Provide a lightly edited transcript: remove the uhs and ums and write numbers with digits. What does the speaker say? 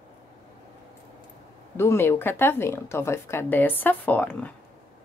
Do meu catavento, ó, vai ficar dessa forma.